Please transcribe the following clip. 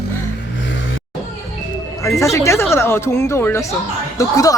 아니 사실 계속 종종 올렸어. 너 구독.